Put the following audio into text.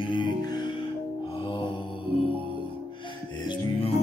Oh, as we